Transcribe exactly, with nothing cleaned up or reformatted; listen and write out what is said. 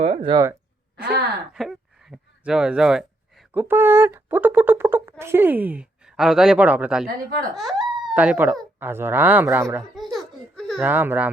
જો જો જો કુપર પોટુ પોટુ પોટુ. હાલો, તાલી પડો, આપણે તાલી. તાલી પડો. તાલી પડો. આ જો, રામ રામ રામ રામ રામ.